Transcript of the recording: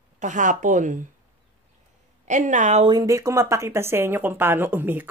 Kahapon. And now, hindi ko mapakita sa inyo kung paano umikot.